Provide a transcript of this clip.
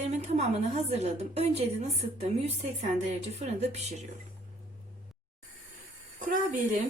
Tamamını hazırladım. Önceden ısıttığım 180 derece fırında pişiriyorum. Kurabiyelerim